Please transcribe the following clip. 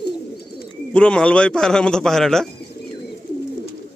পুরো মালবাহী পায়রার মতো পায়রাটা।